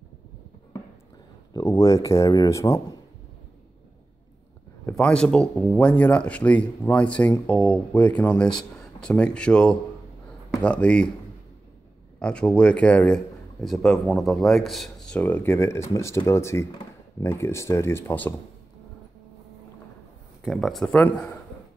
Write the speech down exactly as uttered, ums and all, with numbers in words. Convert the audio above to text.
Little work area as well. Advisable when you're actually writing or working on this to make sure that the actual work area is above one of the legs, so it'll give it as much stability and make it as sturdy as possible. Getting back to the front.